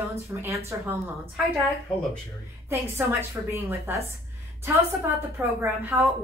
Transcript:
Jones from Answer Home Loans. Hi, Doug. Hello, Sherry. Thanks so much for being with us. Tell us about the program, how it